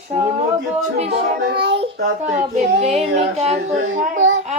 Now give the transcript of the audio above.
কোনো কিছু বলে তাতে তবে প্রেমিকা কোথায়?